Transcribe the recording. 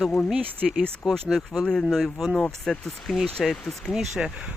Тому місці, і з кожною хвилиною воно все тускніше і тускніше.